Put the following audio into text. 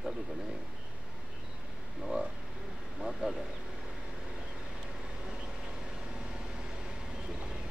ಮಾತಾಡು ಕಣೆ ನವ, ಮಾತಾಡ.